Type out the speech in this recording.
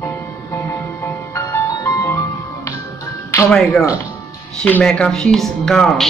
Oh my god, she make up, she's girl.